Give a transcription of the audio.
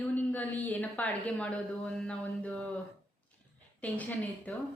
ಈವ್ನಿಂಗಲ್ಲಿ ಏನಪ್ಪ ಅಡುಗೆ ಮಾಡೋದು ಅನ್ನೋ ಒಂದು ಟೆನ್ಷನ್ ಇತ್ತು.